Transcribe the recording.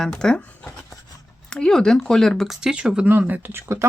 І один колір бекстічу в одну ниточку. Там